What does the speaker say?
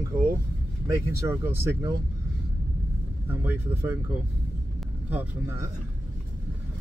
Call, making sure I've got a signal and wait for the phone call. Apart from that,